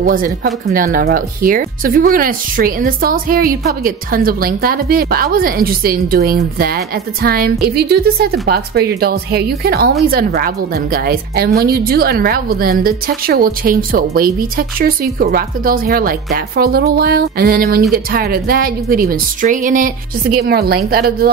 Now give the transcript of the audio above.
Wasn't. It'd probably come down to about here. So if you were gonna straighten this doll's hair, you'd probably get tons of length out of it, but I wasn't interested in doing that at the time. If you do decide to box braid your doll's hair, you can always unravel them, guys. And when you do unravel them, the texture will change to a wavy texture, so you could rock the doll's hair like that for a little while. And then when you get tired of that, you could even straighten it just to get more length out of the